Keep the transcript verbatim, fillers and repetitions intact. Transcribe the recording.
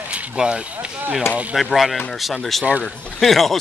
But, you know, they brought in their Sunday starter, you know.